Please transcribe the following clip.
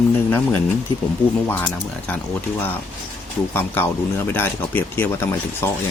หนึ่งนะเหมือนที่ผมพูดเมื่อวานนะเหมือนอาจารย์โอ๊ตที่ว่า ดูความเก่าดูเนื้อไม่ได้ที่เขาเปรียบเทียบว่าทำไมถึงซ้อ